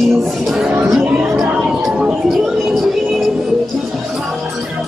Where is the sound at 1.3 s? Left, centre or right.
Centre.